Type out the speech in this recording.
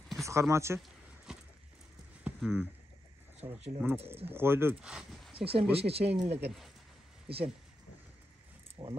Түз кармачы. Муну койду. 85ке чейин эле экен. Эсен.